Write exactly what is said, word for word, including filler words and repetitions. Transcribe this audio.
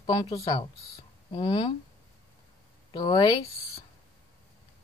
Pontos altos. Um, dois.